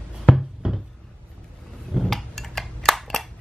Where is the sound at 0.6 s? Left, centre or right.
Centre.